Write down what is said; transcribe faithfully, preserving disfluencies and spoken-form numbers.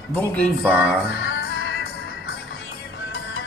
Bongga ba?